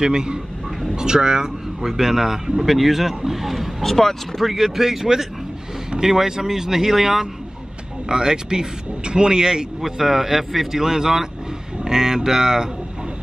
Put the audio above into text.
To me to try out. We've been using it. Spotting some pretty good pigs with it. Anyways, I'm using the Helion XP28 with a F50 lens on it, and